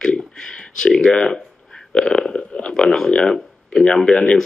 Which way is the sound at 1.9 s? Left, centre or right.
Centre.